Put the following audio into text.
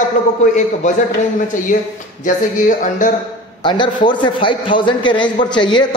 आप लोगों को एक बजट रेंज में चाहिए, जैसे कि अंडर 4 से 5000 के रेंज पर चाहिए तो।